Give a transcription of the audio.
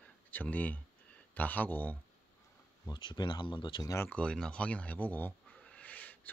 정리 다 하고 뭐 주변에 한 번 더 정리할 거 있나 확인해보고.